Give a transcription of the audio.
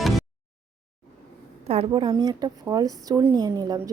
তারপর আমি একটা ফলস চুল নিয়ে নিলাম।